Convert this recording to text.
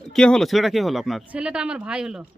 কে হলো ছেলেটা, কে হলো আপনার? ছেলেটা আমার ভাই হলো।